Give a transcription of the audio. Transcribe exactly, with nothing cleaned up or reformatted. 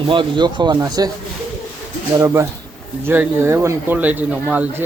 મગ જોખવાના છે, બરોબર. જોઈ લ્યો, એવન ક્વોલિટીનો માલ છે.